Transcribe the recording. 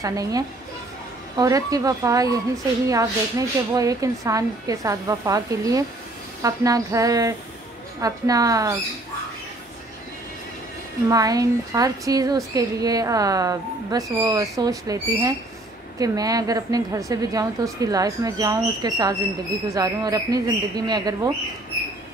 नहीं है। औरत की वफ़ा यहीं से ही आप देख लें कि वो एक इंसान के साथ वफ़ा के लिए अपना घर, अपना माइंड, हर चीज़ उसके लिए बस वो सोच लेती है कि मैं अगर अपने घर से भी जाऊं तो उसकी लाइफ में जाऊं, उसके साथ ज़िंदगी गुजारूं और अपनी ज़िंदगी में अगर वो।